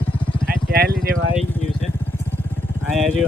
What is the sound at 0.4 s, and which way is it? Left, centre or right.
Vehicle, right.